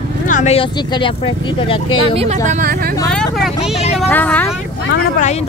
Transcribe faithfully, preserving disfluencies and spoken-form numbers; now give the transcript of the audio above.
No, yo sí quería fresquito de aquello. La misma está más. Vámonos por aquí. Ajá, vámonos por ahí.